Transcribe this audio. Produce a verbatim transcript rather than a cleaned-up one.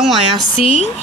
Então, ó, é assim.